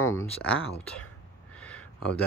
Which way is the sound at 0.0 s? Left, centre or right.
Centre.